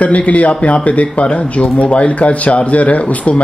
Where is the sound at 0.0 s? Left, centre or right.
Left.